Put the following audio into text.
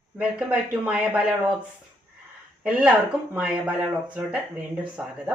Welcome back to Mayabala vlogs. എല്ലാവർക്കും മായാബാല വ്ളോഗ്സിലോട്ട് വീണ്ടും സ്വാഗതം.